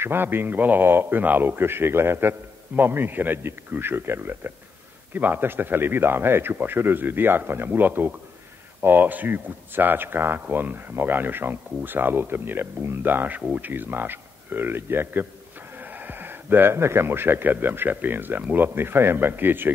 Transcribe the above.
Schwabing valaha önálló község lehetett, ma München egyik külső kerülete. Kivált este felé vidám hely, csupa söröző, diáktanya, mulatók, a szűk utcácskákon magányosan kúszáló, többnyire bundás, hócsizmás hölgyek. De nekem most se kedvem, se pénzem mulatni, fejemben kétség.